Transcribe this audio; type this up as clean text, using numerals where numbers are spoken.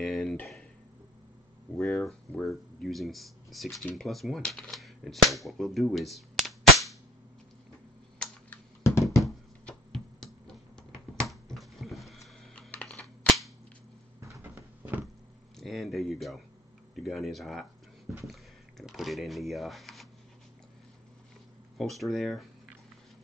And we're using 16 plus 1. And so what we'll do is, and there you go. The gun is hot. Gonna put it in the holster there.